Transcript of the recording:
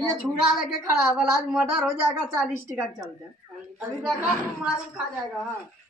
ये छुरा लेके खड़ा है, बोला आज मर्डर हो जाएगा 40 टका के चलते। अभी देखा तुम मार खा जाएगा। हाँ।